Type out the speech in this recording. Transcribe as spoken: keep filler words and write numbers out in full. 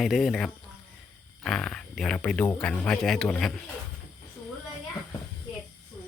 เด้อนะครับ อ่า เดี๋ยวเราไปดูกันว่าจะได้ตัวนะครับ ศูนย์เลยเนี่ยเจ็ดศู